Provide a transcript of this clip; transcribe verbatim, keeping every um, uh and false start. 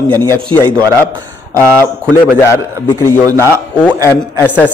यानी F C I द्वारा खुले बाजार बिक्री योजना O M S S.